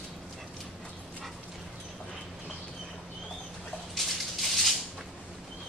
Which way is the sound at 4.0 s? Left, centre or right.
Centre.